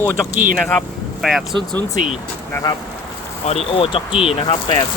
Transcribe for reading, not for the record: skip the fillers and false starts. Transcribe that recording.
จ็อกกี้นะครับ 8004 นะครับ Audio Jockey นะครับ